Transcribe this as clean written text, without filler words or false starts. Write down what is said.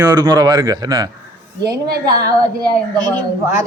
ஒரு முறை பாருங்க என்ன. இனிமே ஆவாதியா எங்க?